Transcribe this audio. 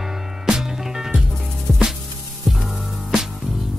(no speech)